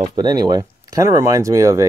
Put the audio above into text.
But anyway, kind of reminds me of